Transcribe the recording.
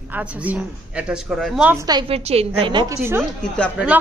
আচ্ছা, ring attach করা মফ টাইপের চেইন, তাই না? কিছু কিন্তু আপনার।